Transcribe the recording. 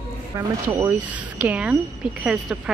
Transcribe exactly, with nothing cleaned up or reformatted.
Remember to always scan because the price.